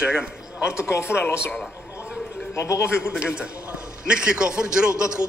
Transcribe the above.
Sheegana horta koofuraa loo socdaa, qofba qofay ku dhegan tahay. Ninkii Koonfur jirow dadka.